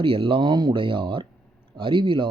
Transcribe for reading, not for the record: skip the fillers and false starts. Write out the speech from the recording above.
எல்லாம் உடையார் அறிவிலார்.